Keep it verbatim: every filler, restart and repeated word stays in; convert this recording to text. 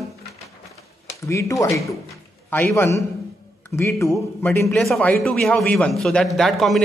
V two I two, I one V two, but in place of I two we have V one, so that that combination.